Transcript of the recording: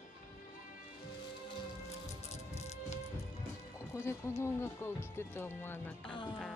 ここでこの音楽を聴くとは思わなかった。